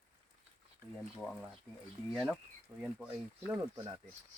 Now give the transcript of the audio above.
So yan po ang ating idea, no? So yan po ay sinunod po natin.